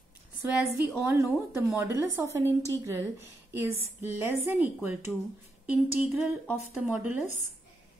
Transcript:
So as we all know, the modulus of an integral is less than equal to integral of the modulus.